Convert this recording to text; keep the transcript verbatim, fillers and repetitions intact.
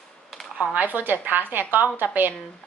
ของ iPhone เจ็ด Plus เนี่ยกล้องจะเป็น